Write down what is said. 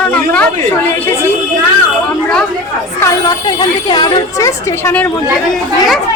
আমরা চলে এসেছি। আমরা স্কাইওয়াকটা এখান থেকে অ্যাড হচ্ছে স্টেশনের মধ্যে দিয়ে গিয়ে।